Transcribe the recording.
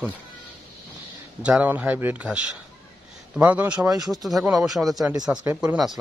জারাওয়ান hybrid ঘাস। তো ভালো থাকুন সবাই, সুস্থ থাকুন। অবশ্যই আমাদের চ্যানেলটি সাবস্ক্রাইব করবেন। আসসালাম।